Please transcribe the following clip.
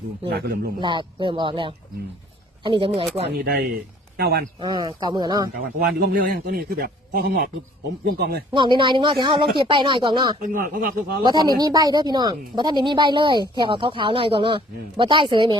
ดูรากก็เริ่มลง รากเริ่มออกแล้ว อืม อันนี้จะเมื่อยกว่า อันนี้ได้9 วัน 9 มื้อเนาะ 9 วันเพราะว่าลงเร็วยังตัวนี้คือแบบพอเขางอกปุ๊บผมวงกองเลย งอกน้อยๆนึงเนาะที่เฮาลงคลิปไปหน่อยกว่าเนาะ มันงอกเขางอกปุ๊บพอ บ่ทันได้มีใบเด้อพี่น้องบ่ทันได้มีใบเลยแค่ออกขาวๆหน่อยกว่าเนาะบ่ใต้เสยแหม